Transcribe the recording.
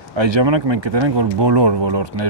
Այդ ժամանակ մենք կտեսնենք, որ բոլոր ոլորտներում։